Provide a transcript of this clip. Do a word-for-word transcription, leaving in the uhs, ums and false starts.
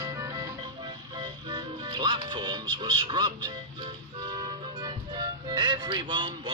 Platforms were scrubbed. Everyone.